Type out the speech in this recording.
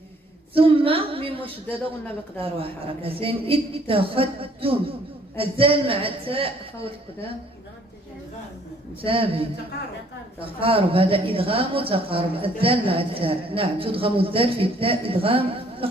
ثم ميم مشددة قلنا مقدارها حركتين. اتخذتم، الذال مع التاء خوت القدام ثابت تقارب، هذا إدغام وتقارب. الذال مع التاء، نعم تدغم الذال في التاء إدغام.